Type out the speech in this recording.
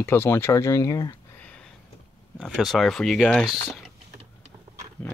Plus one charger in here. I feel sorry for you guys.